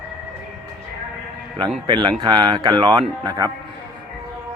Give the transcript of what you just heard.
หลังเป็นหลังคากันร้อนนะครับ